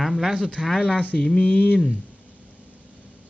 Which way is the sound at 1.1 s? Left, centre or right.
Left.